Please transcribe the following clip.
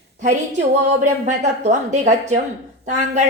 ധരിച്ചുവോ ബ്രഹ്മതത്വം തികച്ചും താങ്കൾ.